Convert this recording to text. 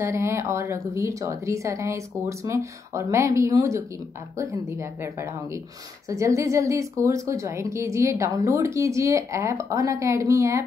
Sir हैं और रघुवीर चौधरी सर हैं इस कोर्स में, और मैं भी हूँ जो कि आपको हिंदी व्याकरण पढ़ाऊंगी। सो जल्दी जल्दी इस कोर्स को ज्वाइन कीजिए, डाउनलोड कीजिए app Unacademy app.